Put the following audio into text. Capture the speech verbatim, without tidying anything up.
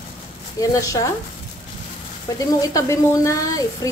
Yan na siya. Pwede mong itabi muna, i-freeze.